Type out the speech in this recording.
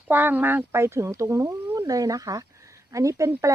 กว้างมากไปถึงตรงนู้นเลยนะคะ อันนี้เป็นแปล